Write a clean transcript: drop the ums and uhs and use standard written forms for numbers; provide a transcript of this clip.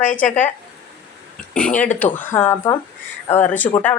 കുറേശ്ശൊക്കെ എടുത്തു. അപ്പം ഋഷിക്കുട്ട.